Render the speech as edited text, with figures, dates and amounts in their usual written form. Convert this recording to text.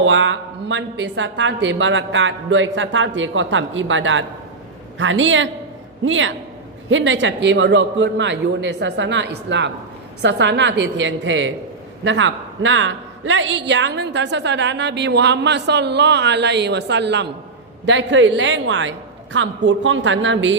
ว่ามันเป็นสถานที่บารอกาต โดยสถานที่เขาทำอิบาดัต หาเนี่ย เห็นได้ชัดเจนว่าเราเกิดมาอยู่ในศาสนาอิสลาม ศาสนาที่เที่ยงแท้นะครับนะ และอีกอย่างหนึ่ง ท่านศาสดานบีมุฮัมมัด ศ็อลลัลลอฮุอะลัยฮิวะซัลลัม ได้เคยแหลงไว้ คำพูดของท่านนบี